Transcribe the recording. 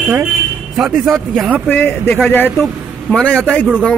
है। साथ ही साथ यहाँ पे देखा जाए तो माना जाता है गुड़गांव।